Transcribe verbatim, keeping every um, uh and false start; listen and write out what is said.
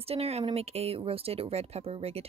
Dinner, I'm gonna make a roasted red pepper rigatoni.